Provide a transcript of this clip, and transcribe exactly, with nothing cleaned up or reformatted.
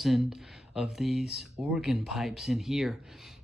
Of these organ pipes in here.